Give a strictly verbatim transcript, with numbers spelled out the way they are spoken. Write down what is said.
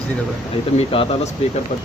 అయితే మీ ఖాతాలో స్పీకర్.